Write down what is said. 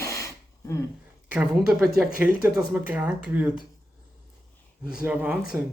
Kein Wunder bei der Kälte, dass man krank wird. Das ist ja Wahnsinn.